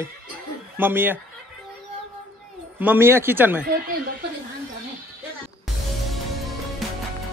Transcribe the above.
Mummy है, mummy है kitchen में।